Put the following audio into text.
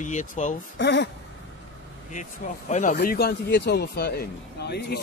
Year 12. Year 12. Oh no, were you going to year 12 or 13? No,